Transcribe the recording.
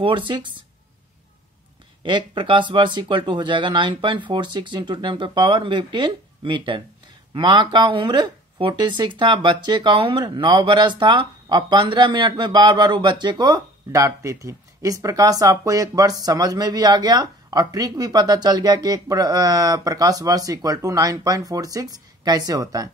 46, एक प्रकाश वर्ष equal to हो जाएगा 9.46 into 10 power 15 metre. माँ का उम्र 46 था, बच्चे का उम्र 9 बरस था और 15 मिनट में बार बार वो बच्चे को डांटती थी। इस प्रकार से आपको एक वर्ष समझ में भी आ गया और ट्रिक भी पता चल गया कि एक प्रकाश वर्ष इक्वल टू 9.46 कैसे होता है।